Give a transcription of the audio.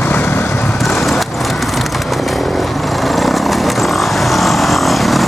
(no speech)